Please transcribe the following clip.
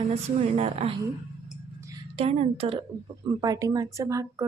मिळणार आहे. त्यानंतर पाठीमागचा भाग.